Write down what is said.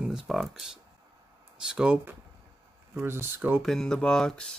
In this box. Scope. There was a scope in the box.